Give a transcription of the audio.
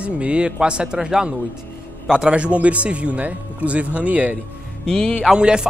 E meia, quase 7 horas da noite, através do bombeiro civil, né? Inclusive Ranieri. E a mulher